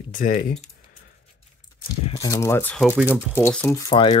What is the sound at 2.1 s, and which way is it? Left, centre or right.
Speech, centre.